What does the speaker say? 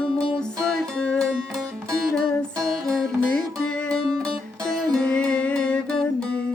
Olsaydım yine sever miydin beni, beni?